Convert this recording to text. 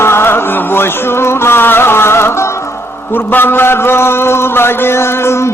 Boşuna. Kurbanlar olayım.